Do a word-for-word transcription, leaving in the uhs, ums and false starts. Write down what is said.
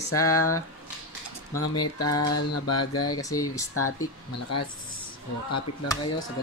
Sa mga metal na bagay kasi yung static malakas. O, kapit lang kayo sa